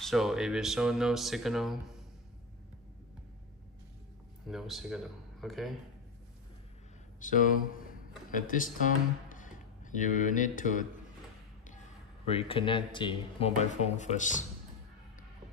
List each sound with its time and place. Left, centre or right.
0.0 s speech: centre
4.5 s speech: centre
7.2 s speech: left
12.3 s speech: centre